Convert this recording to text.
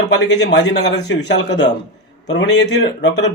पालिकेचे माजी नगराध्यक्ष विशाल कदम, परभणी येथील डॉक्टर.